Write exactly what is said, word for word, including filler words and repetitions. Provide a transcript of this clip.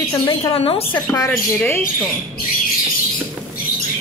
E também que ela não separa direito.